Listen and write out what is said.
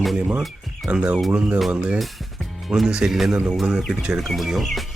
மூலிமா அந்த உளுந்தை வந்து உளுந்து செடியிலேருந்து அந்த உளுந்தை பிரித்து எடுக்க முடியும்.